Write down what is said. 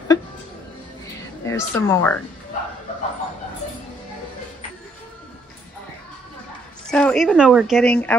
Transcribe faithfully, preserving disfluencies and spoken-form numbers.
There's some more. So even though we're getting out